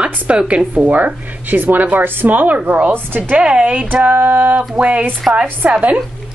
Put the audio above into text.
Spoken for. She's one of our smaller girls. Today, Dove weighs 5'7".